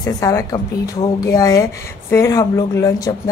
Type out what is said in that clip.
से सारा कंप्लीट हो गया है। फिर हम लोग लंच अपना।